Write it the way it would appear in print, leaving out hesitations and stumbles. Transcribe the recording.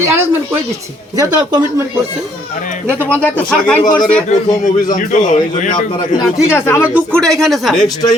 Arrangement করে দিচ্ছি, যেহেতু কমিটমেন্ট করছে, যেহেতু পঞ্চায়েতে স্যার ফাইন করছে। প্রথম অভিযান তো, এই জন্য আপনারা না, ঠিক আছে, আমার দুঃখটা এখানে sir. Next time.